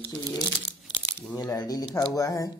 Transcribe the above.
ये email ID लिखा हुआ है।